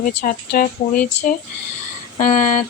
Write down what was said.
ছাদটা পড়েছে।